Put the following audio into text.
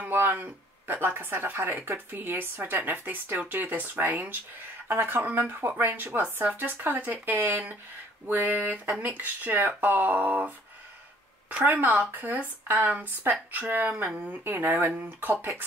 One, but like I said, I've had it a good few years, so I don't know if they still do this range, and I can't remember what range it was. So I've just coloured it in with a mixture of Promarkers and Spectrum and, you know, and Copic.